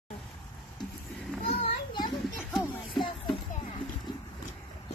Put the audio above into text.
Well, I never get Oh my stuff like that.